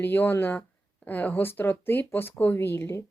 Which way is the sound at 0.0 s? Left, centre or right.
Left.